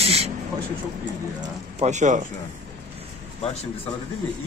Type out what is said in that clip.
Paşa çok büyüdü ya. Paşa. Bak şimdi sana dedim ya.